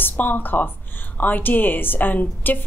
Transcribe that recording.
Spark off ideas and different.